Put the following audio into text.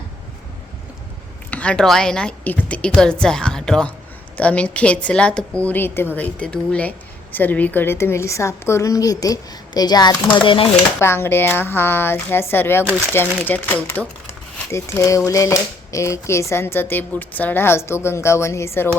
हा ड्रॉ आहे ना, इकडचा आहे हा ड्रॉ. तर आम्ही खेचला तर पुरी इथे बघा, इथे धूळ आहे सर्वीकडे, तर मी साफ करून घेते. त्याच्या आतमध्ये ना हे बांगड्या, हार, ह्या सर्व गोष्टी आम्ही ह्याच्यात ठेवतो. ते ठेवलेले हे केसांचं ते बुटचडा असतो, गंगावन, हे सर्व.